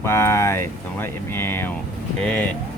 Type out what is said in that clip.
ไป 200 ml โอเค